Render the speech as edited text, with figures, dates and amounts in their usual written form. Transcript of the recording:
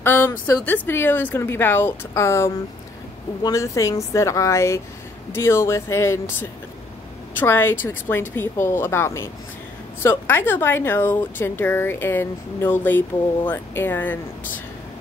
So this video is going to be about one of the things that I deal with and try to explain to people about me. So I go by no gender and no label, and